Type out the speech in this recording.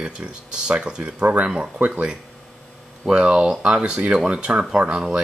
To cycle through the program more quickly. Well, obviously you don't want to turn a part on a lathe.